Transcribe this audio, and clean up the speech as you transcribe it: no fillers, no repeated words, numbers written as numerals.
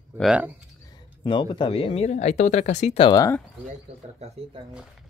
¿Verdad? No, pues está bien, mira. Ahí está otra casita, ¿va? Sí, ahí está otra casita, mira.